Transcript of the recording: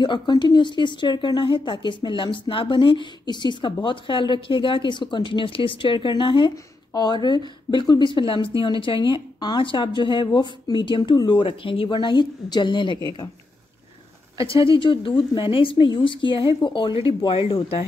और continuously stir करना है ताकि इसमें लम्स ना बने। इस चीज़ का बहुत ख्याल रखिएगा कि इसको कंटिन्यूसली स्टर करना है और बिल्कुल भी इसमें लम्स नहीं होने चाहिए। आंच आप जो है वो medium to low रखेंगी, वरना ये जलने लगेगा। अच्छा जी, जो दूध मैंने इसमें यूज़ किया है वो ऑलरेडी बॉयल्ड होता है।